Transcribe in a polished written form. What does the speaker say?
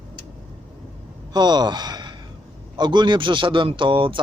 O, ogólnie przeszedłem to.